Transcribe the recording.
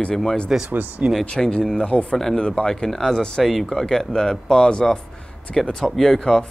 Whereas this was, you know, changing the whole front end of the bike. And as I say, you've got to get the bars off to get the top yoke off.